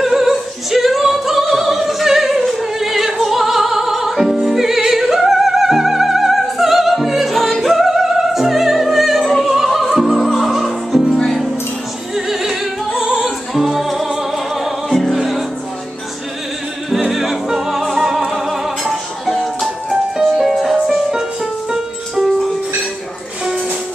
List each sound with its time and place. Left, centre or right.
0.0 s opera: centre
9.4 s music: centre
12.3 s music: centre
13.0 s music: right
13.5 s music: centre
16.9 s music: centre